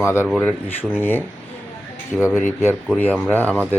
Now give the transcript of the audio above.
মাদারবোর্ডের issue নিয়ে, কিভাবে repair করি আমরা। আমাদের।